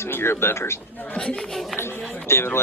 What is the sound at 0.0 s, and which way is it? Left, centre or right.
Speech, left.